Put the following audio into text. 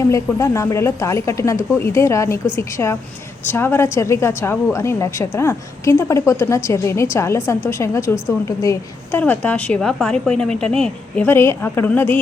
లేకుండా నా మెడలో తాళి కట్టినందుకు ఇదేరా నీకు శిక్ష, చావరా చెర్రిగా చావు అని నక్షత్ర కింద పడిపోతున్న చెర్రీని చాలా సంతోషంగా చూస్తూ ఉంటుంది. తర్వాత శివ పారిపోయిన వెంటనే ఎవరే అక్కడున్నది?